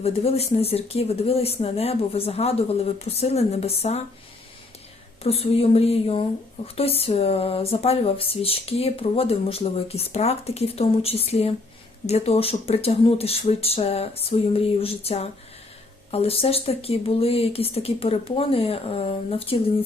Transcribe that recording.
Ви дивились на зірки, ви дивились на небо, ви загадували, ви просили небеса про свою мрію. Хтось запалював свічки, проводив, можливо, якісь практики в тому числі, для того, щоб притягнути швидше свою мрію в життя. Але все ж таки були якісь такі перепони на втіленні.